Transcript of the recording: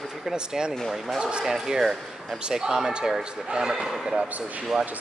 If you're going to stand anywhere, you might as well stand here and say commentary so the camera can pick it up so she watches.